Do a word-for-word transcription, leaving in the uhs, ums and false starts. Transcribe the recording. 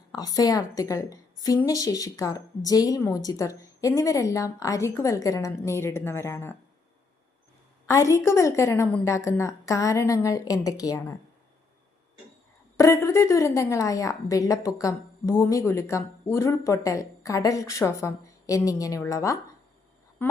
അഭയാർത്ഥികൾ, ഭിന്നശേഷിക്കാർ, jail മോചിതർ എന്നിവരെല്ലാം അരികുവൽക്കരണം നേരിടുന്നവരാണ്. അരികുവൽക്കരണം ഉണ്ടാക്കുന്ന കാരണങ്ങൾ എന്തൊക്കെയാണ്? പ്രകൃതി ദുരന്തങ്ങളായ വെള്ളപ്പൊക്കം, ഭൂമികുലുക്കം, ഉരുൾപൊട്ടൽ, കടൽക്ഷോഭം എന്നിങ്ങനെയുള്ളവ.